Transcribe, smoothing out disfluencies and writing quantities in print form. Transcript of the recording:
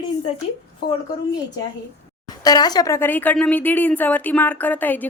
इंचाची fold करून घ्यायची आहे. तर अशा प्रकारे इकडनं मी 1.5 इंचावरती मार्क करत आहे. जे.